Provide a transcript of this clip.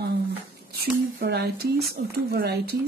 Three varieties or two varieties.